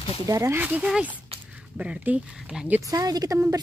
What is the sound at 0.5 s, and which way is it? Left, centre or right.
Speech, right.